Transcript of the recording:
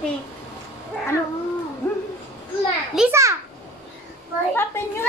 Ano? Lisa! What happened?